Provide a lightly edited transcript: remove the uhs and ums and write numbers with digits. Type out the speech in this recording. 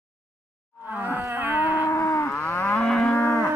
(no speech)